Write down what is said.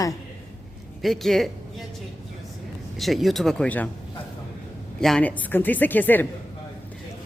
Peki. Şey, YouTube'a koyacağım. Yani sıkıntıysa keserim.